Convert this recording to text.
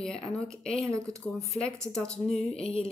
En ook eigenlijk het conflict dat nu in je